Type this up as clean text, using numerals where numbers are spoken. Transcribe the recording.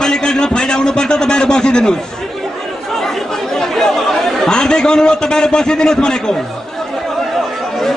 कार्यक्रम फाइदा हुनुपर्छ, तपाईँहरू बसिदिनुहोस्। हार्दिक अनुरोध, तपाईँहरू बसिदिनुहोस् भनेको।